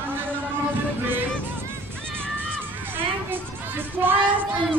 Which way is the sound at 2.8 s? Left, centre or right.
Right.